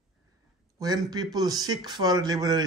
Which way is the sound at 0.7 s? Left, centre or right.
Centre.